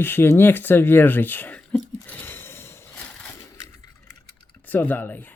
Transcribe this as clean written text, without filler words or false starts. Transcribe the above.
Się nie chce wierzyć. Co dalej?